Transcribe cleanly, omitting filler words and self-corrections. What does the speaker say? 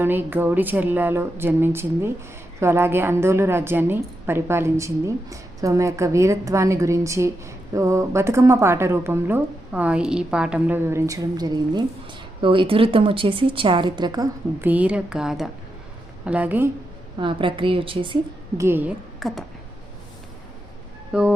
గౌడిచెర్లలో జన్మించింది. సో అలాగే అందోలు రాజ్యాన్ని పరిపాలించింది. సో ఆమె యొక్క వీరత్వాన్ని గురించి సో బతుకమ్మ పాట రూపంలో ఈ పాఠంలో వివరించడం జరిగింది. సో ఇతివృత్తం వచ్చేసి చారిత్రక వీరగాథ, అలాగే ప్రక్రియ వచ్చేసి గేయ కథ. సో